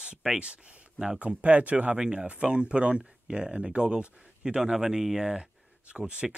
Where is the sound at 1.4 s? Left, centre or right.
Right.